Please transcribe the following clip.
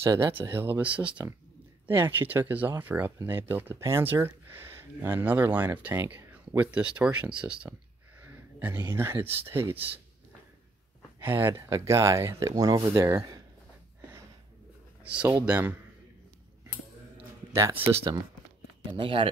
Said, that's a hell of a system. They actually took his offer up and they built the Panzer, another line of tank, with this Torsion system. And the United States had a guy that went over there, sold them that system, and they had it.